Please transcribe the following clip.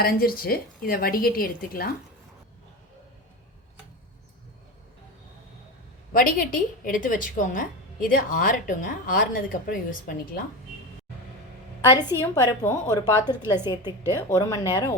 அரைஞ்சிருச்சு. இதை வடிகட்டி எடுத்துக்கலாம். வடிகட்டி எடுத்து வச்சுக்கோங்க. இது ஆறட்டுங்க. ஆறுனதுக்கப்புறம் யூஸ் பண்ணிக்கலாம். அரிசியும் பருப்பும் ஒரு பாத்திரத்தில் சேர்த்துக்கிட்டு 1 மணி நேரம்.